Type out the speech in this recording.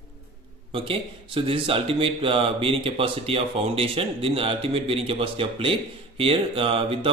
Okay, so this is ultimate bearing capacity of foundation, then ultimate bearing capacity of plate. Here width